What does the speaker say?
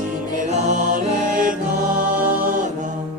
められたら。